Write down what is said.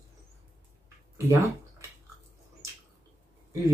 Я и